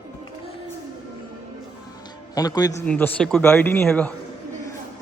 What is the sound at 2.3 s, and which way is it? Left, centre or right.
A man's voice, centre.